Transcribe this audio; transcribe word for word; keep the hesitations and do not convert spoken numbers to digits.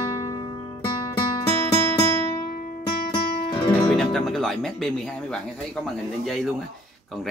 Quy năm trăm là cái loại mét B mười hai mấy bạn thấy có màn hình lên dây luôn á. Còn